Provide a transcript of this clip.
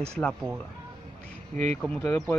Es la poda. Y como ustedes pueden